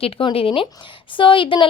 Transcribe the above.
ಇಟ್ಕೊಂಡಿದ್ದೀನಿ. ಸೊ ಇದನ್ನೆಲ್ಲ.